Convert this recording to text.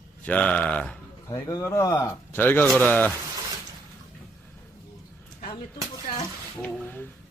자, 잘 가거라. 잘 가거라. 다음에 또 보자. 오.